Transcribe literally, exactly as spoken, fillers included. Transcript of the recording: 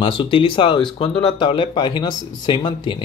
Más utilizado es cuando la tabla de páginas se mantiene.